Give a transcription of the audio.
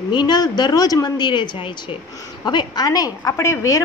મિનલ દરરોજ મંદિરે જાય છે. હવે આને આપણે વેર.